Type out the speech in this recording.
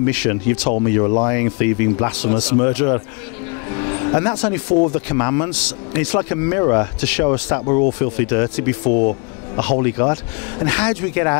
Mission. You've told me you're a lying, thieving, blasphemous murderer. And that's only four of the commandments. It's like a mirror to show us that we're all filthy dirty before a holy God. And how do we get out?